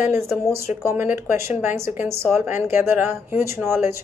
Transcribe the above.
Is the most recommended question banks you can solve and gather a huge knowledge.